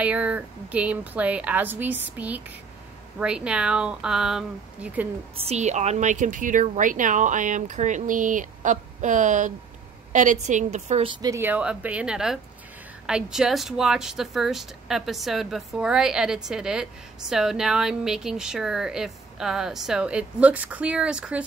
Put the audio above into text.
Gameplay as we speak right now. You can see on my computer right now, I am currently up editing the first video of Bayonetta. I just watched the first episode before I edited it, so now I'm making sure if so it looks clear as